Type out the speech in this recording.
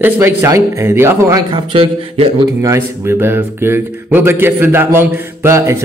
This Lakeside, the other one captured, yeah, looking nice, we're both good. A little bit different that one, but it's